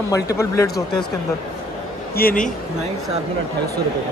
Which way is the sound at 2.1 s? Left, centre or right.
Left.